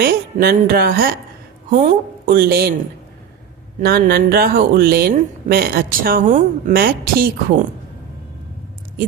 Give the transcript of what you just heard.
நன்றாக ஹூ உள்ளேன். நான் நன்றாக உள்ளேன். मैं अच्छा हूँ, मैं ठीक हूँ.